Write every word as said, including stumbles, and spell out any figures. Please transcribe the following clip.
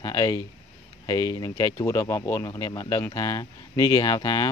ថាអី ហើយនឹងចែកជូនដល់បងប្អូនគ្នាបានដឹងថានេះគេហៅថា។